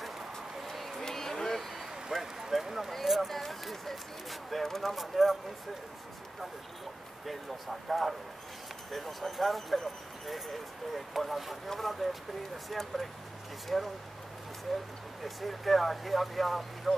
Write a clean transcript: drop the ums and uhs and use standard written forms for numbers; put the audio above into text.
Sí. Bueno, de una manera muy sencilla les digo que lo sacaron, pero con las maniobras del PRI de siempre quisieron decir que allí había habido.